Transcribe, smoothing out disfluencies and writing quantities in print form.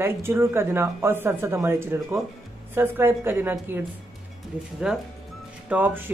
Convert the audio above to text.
Like जरूर कर देना और साथ साथ हमारे चैनल को सब्सक्राइब कर देना kids. This is a stop.